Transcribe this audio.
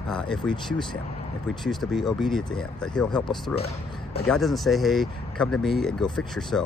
If we choose him, if we choose to be obedient to him, that he'll help us through it. God doesn't say, hey, come to me and go fix yourself.